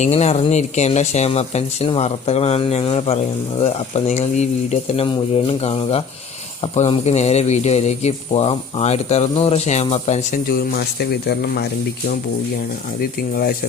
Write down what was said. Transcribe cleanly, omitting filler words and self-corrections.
നിങ്ങൾ അറിഞ്ഞിരിക്കേണ്ട ക്ഷേമ പെൻഷൻ വാർത്തകളാണ് ഞങ്ങൾ പറയുന്നത്. അപ്പോൾ നിങ്ങൾ ഈ വീഡിയോ തന്നെ മുഴുവനും കാണുക. അപ്പോൾ നമുക്ക് നേരെ വീഡിയോയിലേക്ക് പോകാം. 1600 ക്ഷേമ പെൻഷൻ ജൂൺ മാസത്തെ വിതരണം ആരംഭിക്കാൻ പോവുകയാണ്. അത് തിങ്കളാഴ്ച.